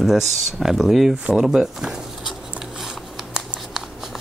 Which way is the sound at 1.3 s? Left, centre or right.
Centre.